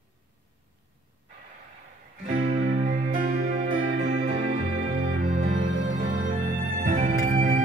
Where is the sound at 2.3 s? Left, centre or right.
Right.